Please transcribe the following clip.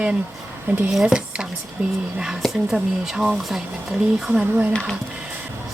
เป็น NTH 30B นะคะ ซึ่งจะมีช่องใส่แบตเตอรี่เข้ามาด้วยนะคะ